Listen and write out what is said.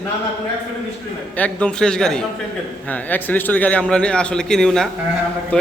না না, কোনো অ্যাক্সিডেন্ট হিস্ট্রি নাই। একদম ফ্রেশ গাড়ি। একদম ফ্রেশ গাড়ি। হ্যাঁ, অ্যাক্সিডেন্ট হিস্টোরি গাড়ি আমরা আসলে কিনিও না। হ্যাঁ, আমরা তো।